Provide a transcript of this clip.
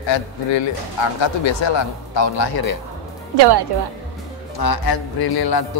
At Prilly, angka tuh biasanya tahun lahir ya? Coba, coba. At Prilly.